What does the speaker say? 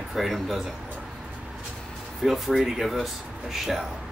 Kratom doesn't work. Feel free to give us a shout.